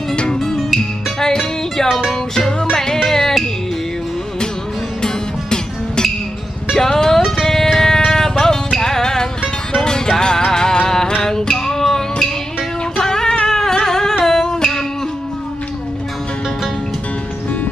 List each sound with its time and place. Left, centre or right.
0.1 s music: left
0.4 s music: centre
3.1 s music: centre
5.0 s music: centre
14.2 s humming: centre